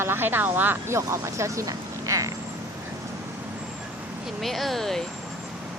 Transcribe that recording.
แล้วให้เดาว่าหยกออกมาเที่ยวที่ไหนอ่ะ เห็นไหมเอ่ย